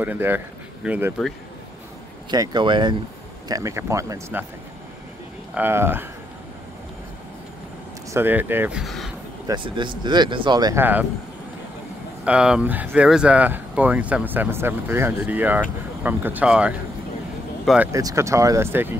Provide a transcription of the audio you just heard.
In their new livery. Can't go in, can't make appointments, nothing. So this is it. This is all they have. There is a Boeing 777-300ER from Qatar, but it's Qatar that's taking